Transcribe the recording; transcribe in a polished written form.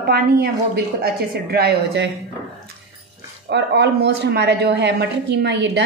पानी है वो बिल्कुल अच्छे से ड्राई हो जाए। और ऑलमोस्ट हमारा जो है मटर कीमा ये डन।